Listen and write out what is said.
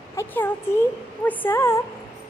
Hi, Keltie. What's up?